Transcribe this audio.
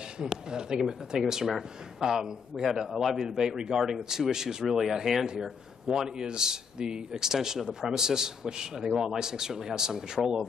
Thank you, Mr. Mayor. We had a lively debate regarding the two issues really at hand here. One is the extension of the premises, which I think Law and Licensing certainly has some control over.